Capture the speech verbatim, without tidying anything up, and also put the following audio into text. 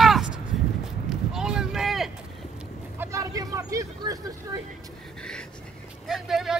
Homeless man! I gotta get my kids a Christmas tree. Hey, baby, how